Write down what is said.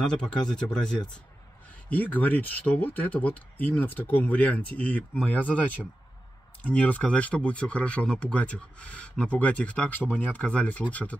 Надо показывать образец. И говорить, что вот это вот именно в таком варианте. И моя задача не рассказать, что будет все хорошо, а напугать их. Напугать их так, чтобы они отказались лучше от